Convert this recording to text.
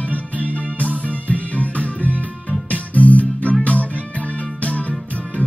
(no speech)